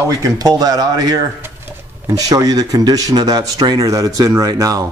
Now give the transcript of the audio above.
We can pull that out of here and show you the condition of that strainer that it's in right now.